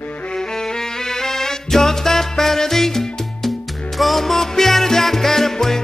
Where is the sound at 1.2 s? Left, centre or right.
Centre.